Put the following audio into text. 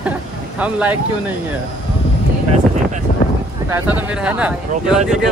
हम लायक क्यों नहीं है? पैसा नहीं, पैसा। पैसा तो मेरा है ना।